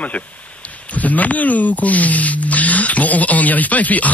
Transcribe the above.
Monsieur. C'est de ma gueule ou quoi? Bon, on n'y arrive pas avec lui.